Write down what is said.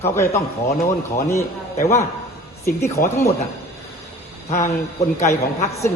เขาก็จะต้องขอโน้นขอนี้แต่ว่าสิ่งที่ขอทั้งหมดอ่ะ ทางกลไกของพรรคซึ่ง